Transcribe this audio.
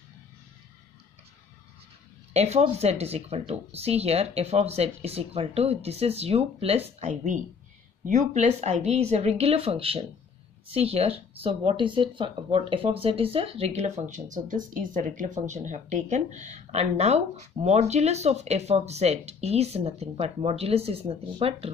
F of z is equal to, see here, f of z is equal to, this is u plus iv. U plus iv is a regular function. See here, so what is it? What f of z is a regular function. So this is the regular function I have taken. And now modulus of f of z is nothing but, modulus is nothing but